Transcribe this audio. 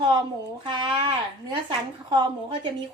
คอหมูค่ะ เนื้อสันคอหมูเขาจะมี